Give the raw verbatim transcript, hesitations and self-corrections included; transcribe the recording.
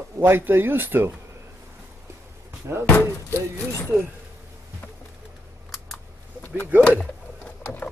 Like they used to. You know, they, they used to be good.